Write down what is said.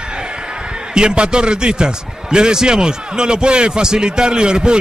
Y empató Rentistas. Les decíamos, no lo puede facilitar Liverpool.